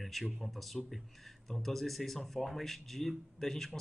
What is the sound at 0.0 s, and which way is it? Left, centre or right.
Speech, centre.